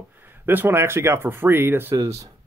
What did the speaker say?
This one I actually got for free. This is